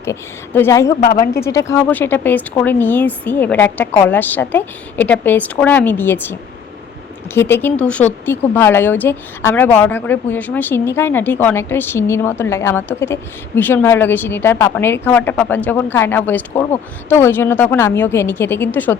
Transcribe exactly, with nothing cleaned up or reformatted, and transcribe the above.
তো যাই হোক, বাবানকে যেটা খাওয়াবো সেটা পেস্ট করে নিয়ে এসেছি। এবার একটা কলার সাথে এটা পেস্ট করে আমি দিয়েছি। খেতে কিন্তু সত্যি খুব ভালো লাগে। ওই যে আমরা বড় ঠাকুরের পুজোর সময় সিন্নি খাই না, ঠিক অনেকটা ওই সিন্নির মতন লাগে। আমার তো খেতে ভীষণ ভালো লাগে সিন্নিটা। আর পাপানের খাবারটা পাপান যখন খায় না, ওয়েস্ট করবো, তো ওই জন্য তখন আমিও খেয়ে নিই। খেতে কিন্তু সত্যি।